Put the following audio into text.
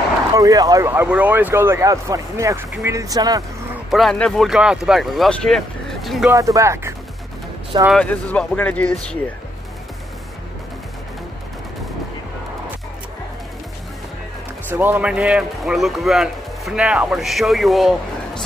Oh yeah, I would always go like out the front in the actual community center, but I never would go out the back. Like last year, didn't go out the back. So this is what we're gonna do this year. So while I'm in here, I'm gonna look around. For now, I'm gonna show you all.